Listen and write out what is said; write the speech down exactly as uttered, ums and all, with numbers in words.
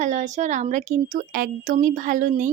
ভালো আছো, আর আমরা কিন্তু একদমই ভালো নেই।